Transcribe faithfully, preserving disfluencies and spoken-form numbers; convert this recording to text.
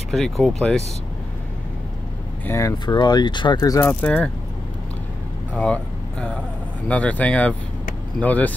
Pretty cool place. And for all you truckers out there, uh, uh, another thing I've noticed.